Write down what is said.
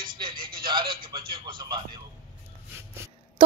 इसलिए लेके जा रहे हैं कि बच्चे को संभाले हो।